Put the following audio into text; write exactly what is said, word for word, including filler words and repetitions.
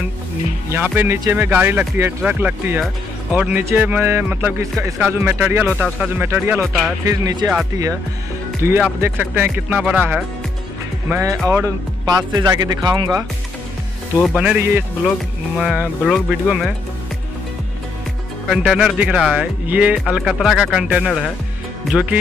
यहाँ पे नीचे में गाड़ी लगती है, ट्रक लगती है और नीचे में मतलब कि इसका इसका जो मटेरियल होता है उसका जो मटेरियल होता है फिर नीचे आती है। तो ये आप देख सकते हैं कितना बड़ा है। मैं और पास से जाके दिखाऊंगा, तो बने रहिए इस blog blog video में। कंटेनर दिख रहा है, ये अलकतरा का कंटेनर है जो कि।